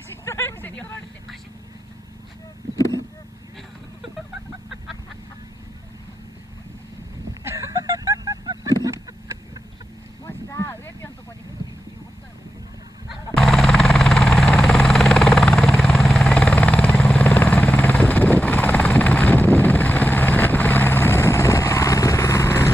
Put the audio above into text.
もしさ、上ピョンとこに来る。もしさ、上ピョンとこに。